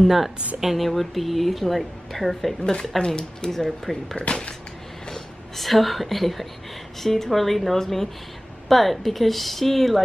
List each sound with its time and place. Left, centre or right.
0.0 s a woman's voice: centre
2.6 s a woman's voice: centre